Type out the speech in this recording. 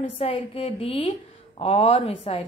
Miss ஆயிருக்கு? D R miss ஆயிருக்கு.